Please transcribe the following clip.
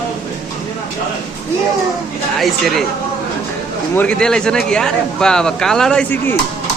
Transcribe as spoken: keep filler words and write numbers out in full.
আইছে রে, কি মুরগি দিয়ে লাইছে নাকি? আরে বাবা, কালার আইছে কি?